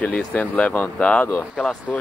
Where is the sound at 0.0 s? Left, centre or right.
Left.